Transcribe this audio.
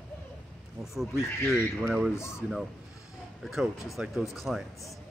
Or for a brief period when I was, you know, a coach, it's like those clients.